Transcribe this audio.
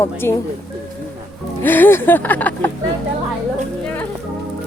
บจริง จะไหลลงใช่ไหม